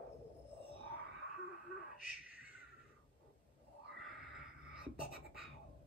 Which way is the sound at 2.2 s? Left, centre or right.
Centre.